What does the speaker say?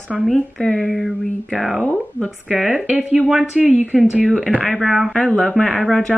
On me. There we go. Looks good. If you want to, you can do an eyebrow. I love my eyebrow gel.